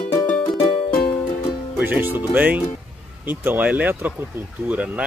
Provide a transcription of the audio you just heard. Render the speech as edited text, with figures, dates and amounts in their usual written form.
Oi gente, tudo bem? Então, a eletroacupuntura na